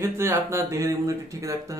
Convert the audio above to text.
এক্ষেত্রে আপনার দেহের ইমিউনিটি ঠিক রাখতে হবে।